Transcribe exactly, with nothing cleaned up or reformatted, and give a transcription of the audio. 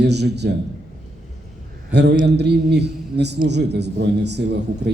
Життя. Герой Андрій міг не служити в Збройних силах України.